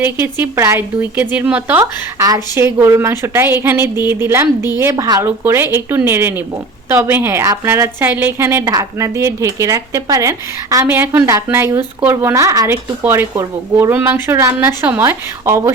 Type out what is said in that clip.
রেখেছি প্রায় 2 কেজির মতো, আর সেই গরুর মাংসটাই এখানে দিয়ে দিলাম। দিয়ে ভালো করে একটু নেড়ে নিব। তবে হ্যাঁ, আপনারা চাইলে এখানে ঢাকনা দিয়ে ঢেকে রাখতে পারেন। আমি এখন ঢাকনা ইউজ করব না, আর একটু পরে করব। গরুর মাংস রান্নার সময় অবশ্যই।